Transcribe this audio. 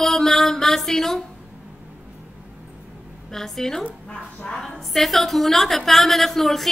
מה עשינו? מה עשינו? מה עכשיו? ספר תמונות, הפעם אנחנו הולכים.